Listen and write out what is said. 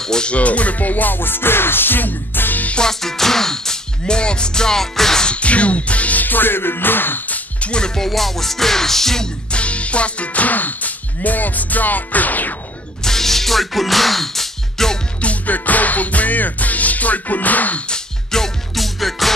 What's up? 24 hours steady shooting, prostituting, mob style execute, steady looting. 24 hours steady shooting, prostituting, mob style execute, straight polluting, dope through that clover land, straight polluting, dope through that clover.